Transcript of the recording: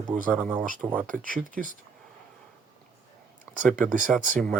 Зараз налаштувати чіткість. Це 57 метрів.